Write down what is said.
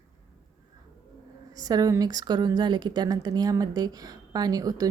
सर्व मिक्स करून झालं की त्यानंतर यामध्ये पाणी ओतून.